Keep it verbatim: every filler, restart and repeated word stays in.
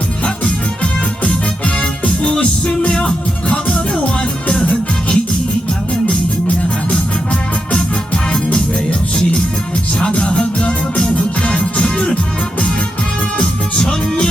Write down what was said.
웃으며 걸어왔던 길이 아니냐. 후회 없이 살아가보자. 전율.